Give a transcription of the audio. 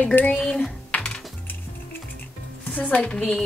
Green. This is like the